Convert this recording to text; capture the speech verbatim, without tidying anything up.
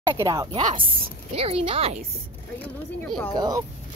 Check it out. Yes. Very nice. Are you losing your There you go.